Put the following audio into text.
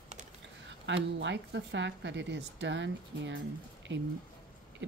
I like the fact that it is done in a, it